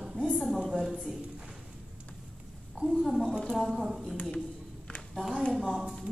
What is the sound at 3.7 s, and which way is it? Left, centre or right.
Speech, centre.